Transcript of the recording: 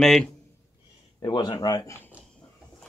Made, it wasn't right.